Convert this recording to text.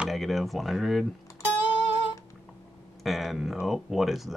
Negative 100. And oh, what is